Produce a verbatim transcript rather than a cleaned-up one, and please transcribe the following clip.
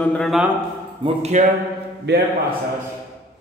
તંત્રના મુખ્ય બે પાસા છે.